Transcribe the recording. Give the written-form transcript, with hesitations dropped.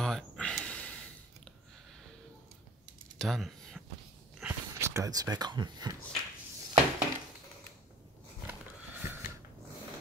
Right, done. Scope's back on.